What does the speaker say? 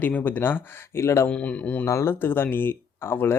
பார்த்தீங்கன்னா இல்லைடா உன் நல்லத்துக்கு தான் நீ அவளை.